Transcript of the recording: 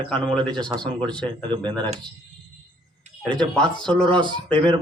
কান মলে দিচ্ছে, শাসন করছে, তাকে বেঁধে রাখছে। এটা হচ্ছে বাৎসল্য রস, প্রেমের।